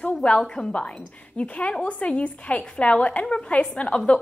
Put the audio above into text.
Well combined. You can also use cake flour in replacement of the